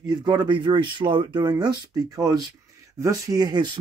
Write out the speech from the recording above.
You've got to be very slow at doing this because this here has